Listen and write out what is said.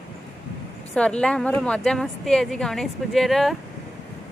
ସରିଲା ଆମର ମଜାମସ୍ତି ଆଜି ଗଣେଶ ପୂଜାର।